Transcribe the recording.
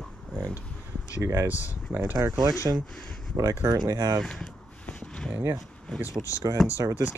and show you guys my entire collection, what I currently have, and yeah, I guess we'll just go ahead and start with this.